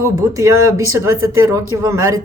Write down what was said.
Бути. Я більше 20 років в Америці.